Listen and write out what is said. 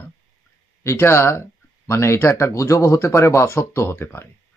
এটা একটা গুজবও হতে পারে বা সত্য হতে পারে।